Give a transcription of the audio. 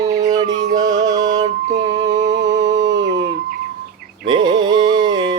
அடிகாட்டும்.